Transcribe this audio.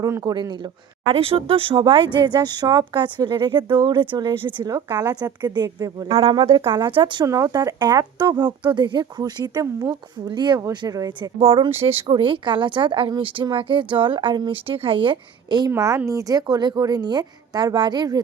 বরণ করে নিল। বাড়ি শুদ্ধ সবাই যে যা সব কাজ ফেলে রেখে দৌড়ে চলে এসেছিল কালাচাঁদকে দেখবে বলে। আর আমাদের কালাচাঁদ সোনাও তার এত ভক্ত দেখে খুশিতে মুখ ফুলিয়ে বসে রয়েছে। বরণ শেষ করেই কালাচাঁদ আর মিষ্টি মাকে জল আর মিষ্টি খাইয়ে এই মা নিজে কোলে করে নিয়ে তার বাড়ির।